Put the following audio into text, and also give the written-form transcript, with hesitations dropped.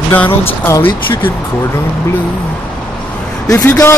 McDonald's, I'll eat chicken cordon bleu. If you got